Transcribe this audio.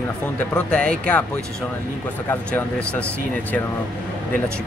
Una fonte proteica, poi ci sono lì in questo caso c'erano delle salsine, c'erano della cipolla.